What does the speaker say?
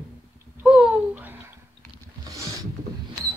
Woo!